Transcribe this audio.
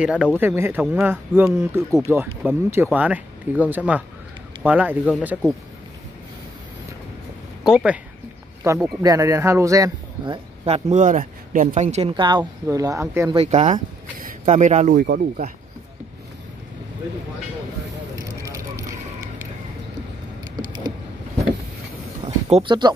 Thì đã đấu thêm cái hệ thống gương tự cụp rồi, bấm chìa khóa này thì gương sẽ mở, khóa lại thì gương nó sẽ cụp. Cốp này, toàn bộ cụm đèn là đèn halogen. Đấy, gạt mưa này, đèn phanh trên cao, rồi là anten vây cá, camera lùi có đủ cả. Cốp rất rộng.